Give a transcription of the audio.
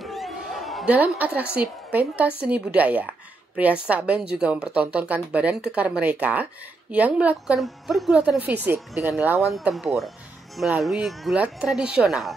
Dalam atraksi pentas seni budaya, pria Saben juga mempertontonkan badan kekar mereka yang melakukan pergulatan fisik dengan lawan tempur melalui gulat tradisional.